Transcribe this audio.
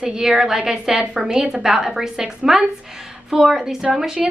A year. Like I said, for me, it's about every 6 months for the sewing machine.